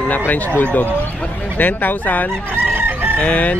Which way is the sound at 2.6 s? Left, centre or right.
Right.